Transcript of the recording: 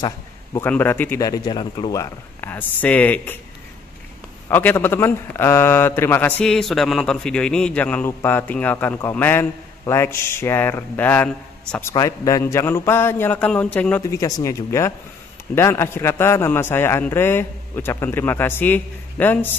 Bukan berarti tidak ada jalan keluar. Asik. Oke teman-teman, terima kasih sudah menonton video ini. Jangan lupa tinggalkan komen, like, share, dan subscribe. Dan jangan lupa nyalakan lonceng notifikasinya juga. Dan akhir kata, nama saya Andre, ucapkan terima kasih dan see.